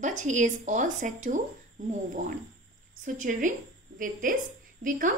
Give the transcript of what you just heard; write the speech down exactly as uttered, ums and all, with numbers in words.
But he is all set to move on. So children, with this, we come